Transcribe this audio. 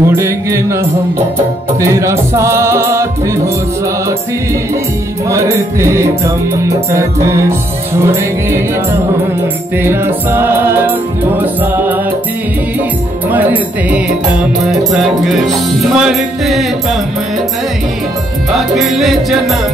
छोड़ेंगे न हम तेरा साथ हो साथी, मरते दम तक छोड़ेंगे न हम तेरा साथ हो साथी, मरते दम तक, मरते दम नहीं अगले जन्म।